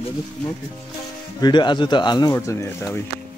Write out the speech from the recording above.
Video आज त हाल्नुपर्छ नि यता। अब।